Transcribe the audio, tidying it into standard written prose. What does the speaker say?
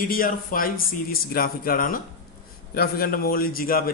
DDR5 series graphic കാർഡാണ്. Graphic കാർഡിന്റെ മുകളിൽ ജിഗാബൈറ്റ്.